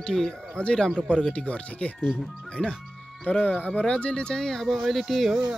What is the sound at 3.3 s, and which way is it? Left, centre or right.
Speech, left.